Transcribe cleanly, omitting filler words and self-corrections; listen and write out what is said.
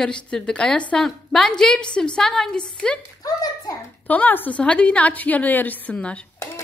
Yarıştırdık. Ayaz sen, ben James'im. Sen hangisisin? Thomas'ım. Thomas'sın. Hadi yine aç yarışsınlar.